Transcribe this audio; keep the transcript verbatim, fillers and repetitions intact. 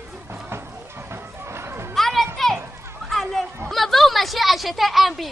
Arrêtez! Où allez-vous? Je vais au marché acheter un.